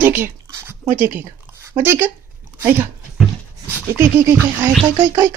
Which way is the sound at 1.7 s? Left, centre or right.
Centre.